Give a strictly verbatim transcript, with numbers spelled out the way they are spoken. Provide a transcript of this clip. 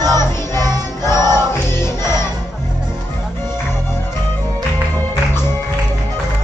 Dominem, Domine.